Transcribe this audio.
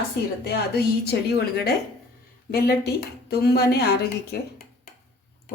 ಜಾಸ್ತಿ ಇರುತ್ತೆ. ಅದು ಈ ಚಳಿ ಒಳಗಡೆ ಬೆಲ್ಲ ಟೀ ತುಂಬಾ ಆರೋಗ್ಯಕ್ಕೆ.